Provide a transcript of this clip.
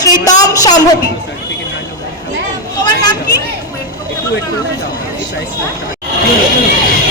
শ্রীতম শাম্ভবী। তোমার নাম কি?